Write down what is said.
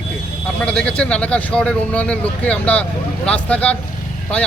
আপনারা দেখেছেন রানাঘাট শহরের উন্নয়নের লক্ষ্যে আমরা রাস্তাঘাট প্রায়